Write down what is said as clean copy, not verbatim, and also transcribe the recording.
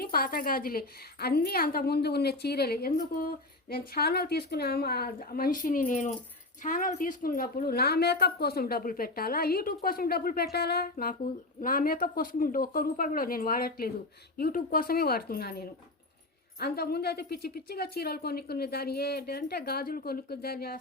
పాత గాజులే, అన్నీ అంతకుముందు ఉన్న చీరలే. ఎందుకు నేను ఛానల్ తీసుకున్న మనిషిని, నేను ఛానల్ తీసుకున్నప్పుడు నా మేకప్ కోసం డబ్బులు పెట్టాలా, యూట్యూబ్ కోసం డబ్బులు పెట్టాలా? నాకు నా మేకప్ కోసం ఒక్క రూపాయి కూడా నేను వాడట్లేదు, యూట్యూబ్ కోసమే వాడుతున్నా నేను. అంతకుముందు అయితే పిచ్చి పిచ్చిగా చీరలు కొనుక్కునే దాన్ని, ఏంటంటే గాజులు కొనుక్కునే దాన్ని.